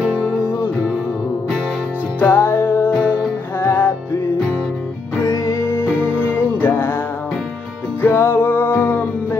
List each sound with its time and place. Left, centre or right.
0.0 s music: centre
0.5 s music: left
2.1 s music: left
3.0 s music: centre
3.5 s music: left
5.2 s music: left
8.0 s music: left